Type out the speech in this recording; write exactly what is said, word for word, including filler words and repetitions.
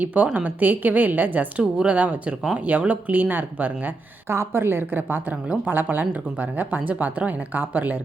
இப்போது நம்ம தேய்க்கவே இல்லை, ஜஸ்ட்டு ஊற தான் வச்சுருக்கோம். எவ்வளோ க்ளீனாக இருக்குது பாருங்கள். காப்பரில் இருக்கிற பாத்திரங்களும் பளபளன்னு இருக்கும் பாருங்கள். பஞ்ச பாத்திரம் எனக்கு காப்பரில்.